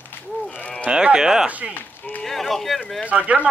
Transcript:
Heck yeah. Yeah, no kidding, man. So get him.